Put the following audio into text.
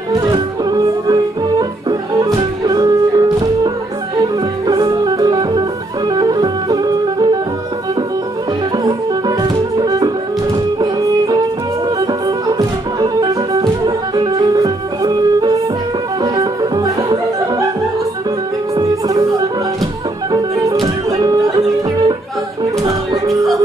Well, we both had like very pretentious, like this is Moses color, which is totally different from the second highest. Like, how could we possibly mix these two up? Like, there's literally nothing different about them except the color.